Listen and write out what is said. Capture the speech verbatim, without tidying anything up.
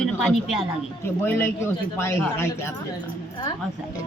पाणी प्या लागे. ते बैलाचे असे पाय राहायचे आपले. असं.